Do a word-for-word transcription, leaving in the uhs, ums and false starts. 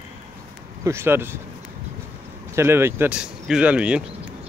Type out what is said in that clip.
Kuşlar, kelebekler, güzel bir gün.